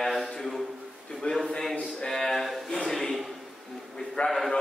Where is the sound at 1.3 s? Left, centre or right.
Left.